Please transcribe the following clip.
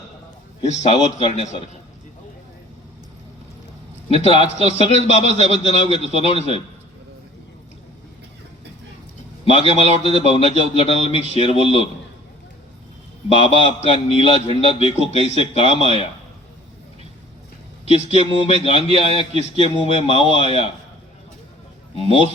हे सावध करण्यासारखं. नाहीतर आजकाल सगळेच बाबासाहेबांचं नाव घेतो. सोनावणे साहेब, मागे मला वाटतं ते भवनाच्या उद्घाटनाला मी एक शेर बोललो होतो, "बाबा आपका नीला झंडा देखो कैसे काम आया, किसके मुंह में गांधी आया, किसके मुंह में माओ आया."